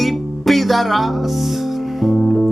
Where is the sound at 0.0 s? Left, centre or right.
Centre.